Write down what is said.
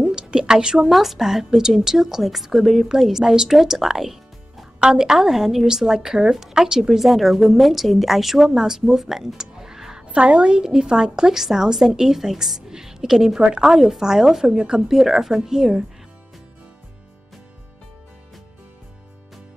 The actual mouse path between two clicks will be replaced by a straight line. On the other hand, if you select curved, ActivePresenter will maintain the actual mouse movement. Finally, define click sounds and effects. You can import audio file from your computer from here.